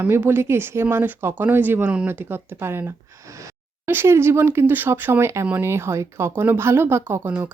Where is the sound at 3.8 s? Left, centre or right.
Right.